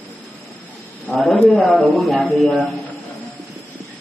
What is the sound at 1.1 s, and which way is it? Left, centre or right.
Speech, centre.